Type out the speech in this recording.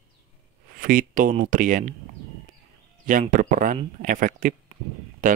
fitonutrien yang berperan efektif dalam